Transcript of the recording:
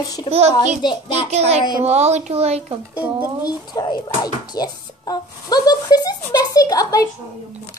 I should have paused it that You can like time. roll into like a In the ball. meantime, I guess. Mama, Chris is messing up my.